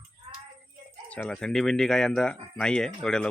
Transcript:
चला, थंडी बिंडी काय यंदा नाही आहे एवढ्या लवकर.